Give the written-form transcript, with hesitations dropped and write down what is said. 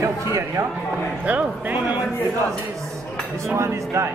Here, yeah? Oh, thanks. Because this one is die.